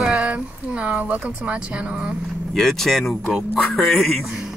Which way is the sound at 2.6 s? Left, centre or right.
Centre.